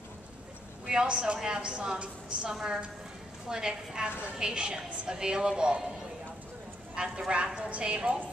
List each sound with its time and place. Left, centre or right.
0.8 s a woman's voice: centre
2.5 s a woman's voice: centre
7.0 s a woman's voice: centre